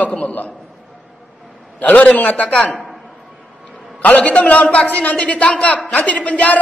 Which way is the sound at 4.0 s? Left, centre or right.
Left.